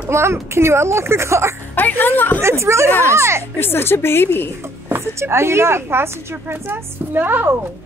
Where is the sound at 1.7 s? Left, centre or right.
Left.